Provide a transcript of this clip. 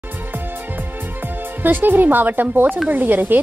கிருஷ்ணகிரி மாவட்டம் போச்சம்பள்ளி அருகே